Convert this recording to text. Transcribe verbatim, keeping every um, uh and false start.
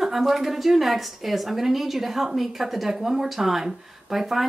And what I'm gonna do next is I'm gonna need you to help me cut the deck one more time by finding